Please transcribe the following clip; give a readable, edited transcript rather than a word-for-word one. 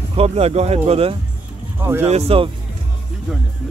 Kobna, go ahead, brother. Enjoy yourself. You join.